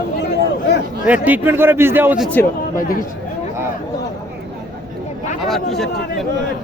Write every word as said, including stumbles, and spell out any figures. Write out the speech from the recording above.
এটা ট্রিটমেন্ট করে বীজ দেওয়া উচিত ছিল ভাই, দেখিস। আবার কিসের ট্রিটমেন্ট?